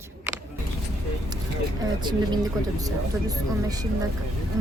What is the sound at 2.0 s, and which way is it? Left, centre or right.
Speech, centre.